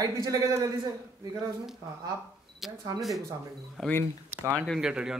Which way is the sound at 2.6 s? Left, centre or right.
Centre.